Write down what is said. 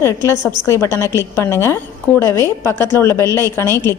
Red colour subscribe பட்டனை click பண்ணுங்கள். கூடவே பக்கத்தில் உள்ள பெல் ஐக்கானையும் கிளிக்.